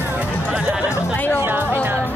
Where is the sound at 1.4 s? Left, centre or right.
Right.